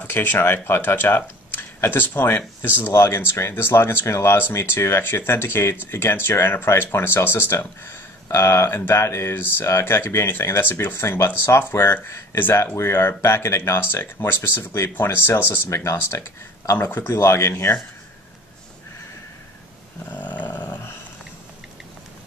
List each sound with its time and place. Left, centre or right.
0.0 s speech: left
9.3 s speech: left
15.7 s speech: left
16.8 s speech: left
17.1 s speech: left
20.1 s snoring: left